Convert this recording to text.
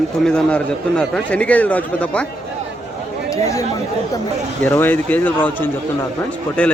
9.5 చెప్తున్నారు ఫ్రెండ్స్. ఎన్ని కేజీలు రావచ్చు పెద్దప్ప? 25 కేజీలు రావచ్చు అని చెప్తున్నారు ఫ్రెండ్స్. పొట్టేలు.